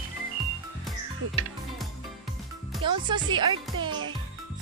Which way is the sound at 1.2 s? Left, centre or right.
Right.